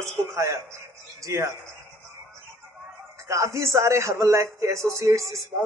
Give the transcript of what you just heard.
को खाया। जी हाँ, काफ़ी सारे हर्बल लाइफ के एसोसिएट्स।